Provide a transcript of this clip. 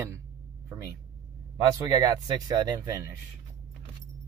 For me. Last week I got 6, I didn't finish.